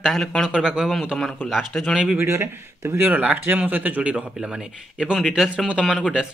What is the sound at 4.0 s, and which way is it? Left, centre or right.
A man's voice, right.